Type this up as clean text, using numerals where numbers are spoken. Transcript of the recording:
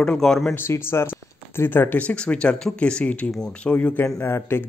Total government seats are 336, which are through KCET mode. So you can take